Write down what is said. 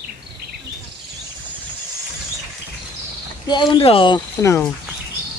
Ya, Mandro, kenal.